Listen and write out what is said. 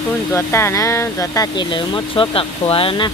Kuj ntxuav tag na, ntxuav tag ces lawv muab tshuab kom qhuav na.